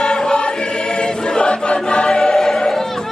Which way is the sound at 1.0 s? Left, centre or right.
Left.